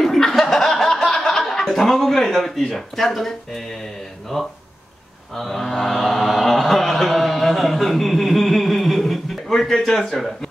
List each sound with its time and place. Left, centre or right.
0.0 s chuckle: centre
2.7 s speech: centre
5.3 s mantra: centre
9.7 s speech: centre